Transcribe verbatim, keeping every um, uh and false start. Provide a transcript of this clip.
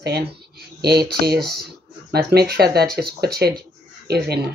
Then here it is. Must make sure that it's coated evenly.